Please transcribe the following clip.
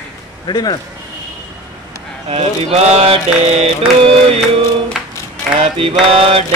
Ready madam. Happy birthday to you. Happy birthday.